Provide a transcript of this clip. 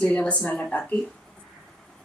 वस्त्राला टाके.